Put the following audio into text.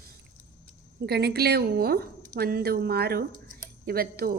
ಗಣಗಲೆ ಹೂವು ಒಂದು ಮಾರು ಇವತ್ತು.